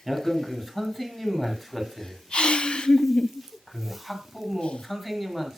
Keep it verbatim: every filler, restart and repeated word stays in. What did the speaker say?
약간 그 선생님 말투 같아. 그 학부모 선생님한테.